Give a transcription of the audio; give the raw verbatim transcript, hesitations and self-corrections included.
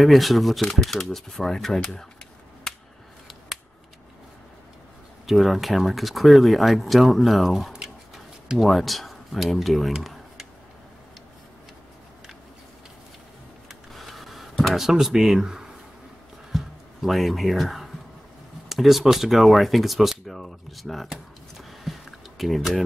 Maybe I should have looked at a picture of this before I tried to do it on camera, because clearly I don't know what I am doing. Alright, so I'm just being lame here. It is supposed to go where I think it's supposed to go. I'm just not getting it in.